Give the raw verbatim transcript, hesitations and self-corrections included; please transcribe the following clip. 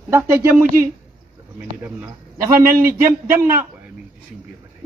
Ndaxte jëmm ji dafa mel ni dem na. Dafa mel ni jëm dem na. Waaye mi ngi ci suñ biir ba tey.